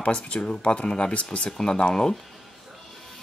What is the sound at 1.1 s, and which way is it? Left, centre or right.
Speech, left.